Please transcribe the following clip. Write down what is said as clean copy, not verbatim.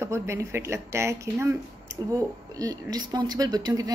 बहुत बेनिफिट लगता है कि ना वो रिस्पॉन्सिबल बच्चों की तरह।